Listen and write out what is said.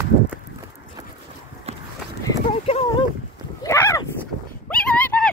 Here I go. Yes! We made it!